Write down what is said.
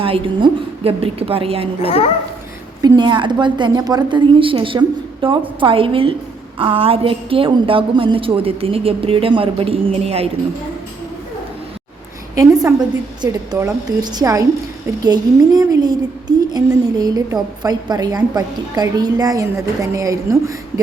ആയിരുന്നു ഗബ്രിക്ക് പറയാനുള്ളത്. പിന്നെ അതുപോലെ തന്നെ പുറത്തതിന് ശേഷം ടോപ്പ് 5-ൽ ആരൊക്കെ ഉണ്ടാകുമെന്ന ചോദ്യത്തിന് ഗബ്രിയുടെ മറുപടി ഇങ്ങനെയായിരുന്നു. എന്നെ സംബന്ധിച്ചിടത്തോളം തീർച്ചയായും ഒരു ഗെയിമിനെ വിലയിരുത്തി എന്ന നിലയിൽ ടോപ്പ് 5 പറയാൻ കഴിയില്ല എന്നത് തന്നെയായിരുന്നു.